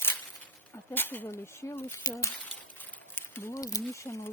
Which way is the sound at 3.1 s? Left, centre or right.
Left.